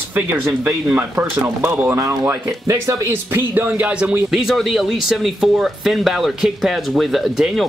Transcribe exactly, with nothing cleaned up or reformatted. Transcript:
Figures invading my personal bubble, and I don't like it. Next up is Pete Dunne, guys, and we these are the Elite seventy-four Finn Balor kick pads with Daniel